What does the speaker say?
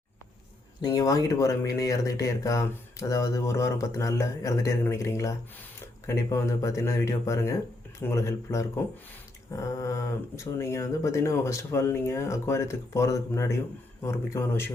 நீங்கள் வாங்கிட்டு போகிற மீன் இறந்துக்கிட்டே இருக்கா, அதாவது ஒரு வாரம் 10 நாளில் இறந்துகிட்டே இருக்குன்னு நினைக்கிறீங்களா? கண்டிப்பாக வந்து பார்த்தீங்கன்னா வீடியோ பாருங்கள், உங்களுக்கு ஹெல்ப்ஃபுல்லாக இருக்கும். ஸோ நீங்கள் வந்து பார்த்தீங்கன்னா first of all நீங்கள் அக்வாரியத்துக்கு போகிறதுக்கு முன்னாடியும் ஒரு முக்கியமான விஷயம்.